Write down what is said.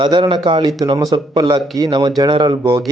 ಸಾಧಾರಣ ಖಾಲಿ ಇತ್ತು. ನಮ್ಮ ಸ್ವಲ್ಪ ಲಕ್ಕಿ, ನಮ್ಮ ಜನರಲ್ ಬೋಗಿ.